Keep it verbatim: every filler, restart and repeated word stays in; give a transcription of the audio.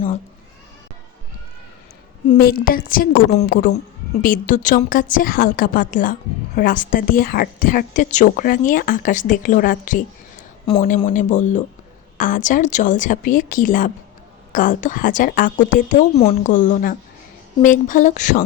নল। মেঘ ডাকছে গুরুম গুরুম, বিদ্যুৎ চমকাচ্ছে হালকা পাতলা। রাস্তা দিয়ে হাঁটতে হাঁটতে চোখ রাঙিয়ে আকাশ দেখল রাত্রি। মনে মনে বলল, আজ আর জল ঝাঁপিয়ে কী লাভ, কাল তো হাজার আকুতিতেও মন গলল না। মেঘবালক।